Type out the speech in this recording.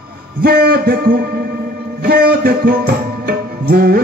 वो देखो, वो देखो, वो।